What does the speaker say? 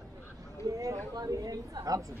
Yebo.